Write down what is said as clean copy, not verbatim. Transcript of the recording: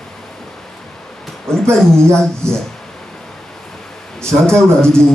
Onipa nyi ayɛ. Hyira nka Awurade din.